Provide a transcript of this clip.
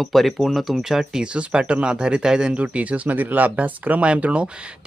परिपूर्ण तुमच्या TCS pattern आधारित आहे आणि जो TCSनं दिलेला अभ्यासक्रम आहे मित्रांनो.